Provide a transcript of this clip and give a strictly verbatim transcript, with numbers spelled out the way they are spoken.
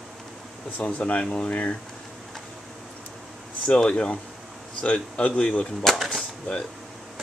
This one's a nine millimeter. Still, you know, it's an ugly looking box, but.